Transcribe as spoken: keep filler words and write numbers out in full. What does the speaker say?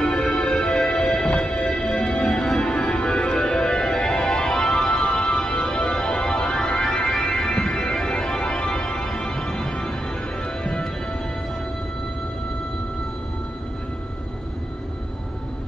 (no speech)